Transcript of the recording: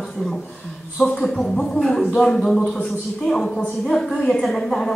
Harcèlement. Sauf que pour beaucoup d'hommes dans notre société, on considère que يتمنى على.